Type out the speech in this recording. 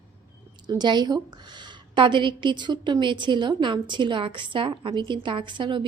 যাই হোক, তাদের একটি ছোট্ট মেয়ে ছিল, নাম ছিল আকসা। আমি কিন্তু আকসারও